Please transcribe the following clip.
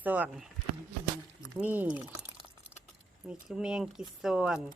ซอน นี่คือแมงจีซอน